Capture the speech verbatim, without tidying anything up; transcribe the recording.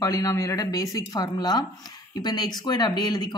பாலினாமியலோட பேசிக் formula. இப்போ இந்த X squared அப்படியே எழுதிக்கோங்க.